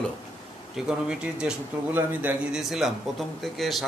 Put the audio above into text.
ট্রিগোনোমেট্রির যে সূত্রগুলো আমি দেখিয়ে দিয়েছিলাম, প্রথম থেকে।